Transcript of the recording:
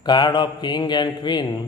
Card of king and queen.